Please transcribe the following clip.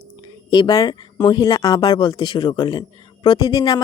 এবার মহিলা আবার বলতে শুরু করলেন, প্রতিদিন।